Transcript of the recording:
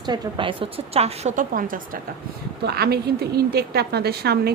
এটার প্রাইস হচ্ছে 450 টাকা। তো আমি কিন্তু ইনটেকটা আপনাদের সামনে।